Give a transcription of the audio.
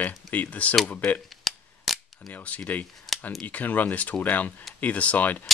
The silver bit and the LCD, and you can run this tool down either side.